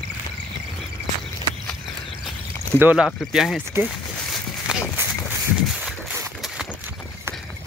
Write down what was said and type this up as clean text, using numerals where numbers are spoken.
2 लाख रुपया हैं इसके।